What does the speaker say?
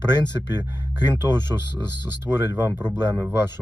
Принципі, крім того, що створять вам проблеми в вашому.